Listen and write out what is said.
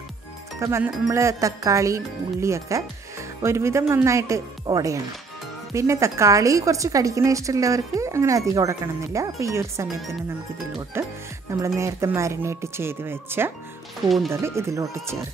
അപ്പം നമ്മൾ തക്കാളിയും ഉള്ളിയൊക്കെ ഒരുവിധം നന്നായിട്ട് ഉടയണം. പിന്നെ തക്കാളി കുറച്ച് കടിക്കുന്ന ഇഷ്ടമുള്ളവർക്ക് അങ്ങനെ അധികം ഉടക്കണമെന്നില്ല. അപ്പോൾ ഈ ഒരു സമയത്ത് തന്നെ നമുക്കിതിലോട്ട് നമ്മൾ നേരത്തെ മാരിനേറ്റ് ചെയ്ത് വെച്ച കൂന്തൽ ഇതിലോട്ട് ചേർത്ത്.